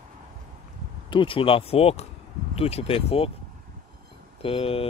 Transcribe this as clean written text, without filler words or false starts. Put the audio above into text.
Tuciu la foc, tuciu pe foc, că